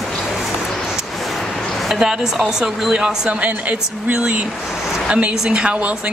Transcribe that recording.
That is also really awesome, and it's really amazing how well things